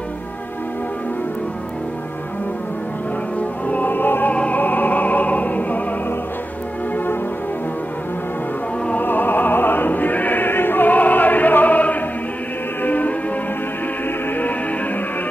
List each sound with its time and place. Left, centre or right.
3.3 s music: left
8.9 s music: left